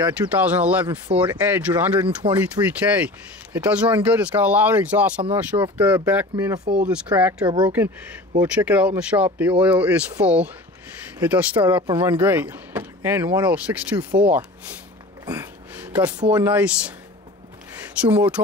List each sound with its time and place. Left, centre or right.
0.4 s speech: centre
15.2 s a sound: centre
16.3 s speech: centre
18.0 s speech: centre